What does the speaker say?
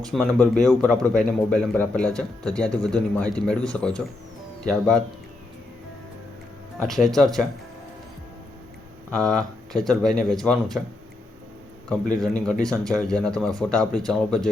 બોક્સમાં નંબર 2 ઉપર આપણે ભાઈને મોબાઈલ નંબર આપેલા છે, તો ત્યાંથી વધુની માહિતી મેળવી શકો છો. ત્યારબાદ આ થ્રેચર છે. આ થ્રેચર ભાઈને વેચવાનું છે. Complete running condition છે, જેના તમે ફોટા આપણી ચેનલ પર જોઈ.